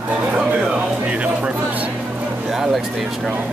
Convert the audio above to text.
Do you have a preference? Yeah, I like staying strong.